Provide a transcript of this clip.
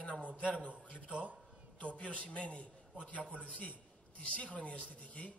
Ένα μοντέρνο γλυπτό, το οποίο σημαίνει ότι ακολουθεί τη σύγχρονη αισθητική.